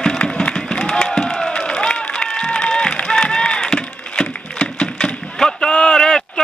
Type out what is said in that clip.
Cottoretto!